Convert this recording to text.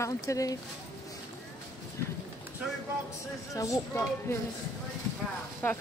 Today. So I walked up here about a